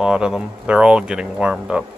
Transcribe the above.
Lot of them. They're all getting warmed up.